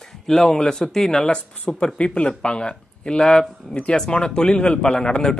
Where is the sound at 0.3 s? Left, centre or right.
Centre.